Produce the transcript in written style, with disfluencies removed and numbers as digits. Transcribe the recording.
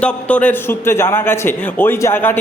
দপ্তরের সূত্রে জানা গেছে, ওই জায়গাটি।